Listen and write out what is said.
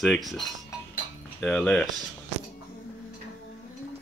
Sixes. LS.